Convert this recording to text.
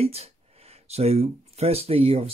So firstly, you